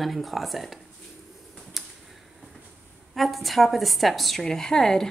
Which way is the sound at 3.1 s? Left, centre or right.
Centre.